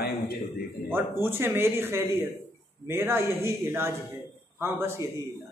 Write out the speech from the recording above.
आए मुझको देखने। और पूछे मेरी खैरियत, मेरा यही इलाज है, हाँ बस यही इलाज।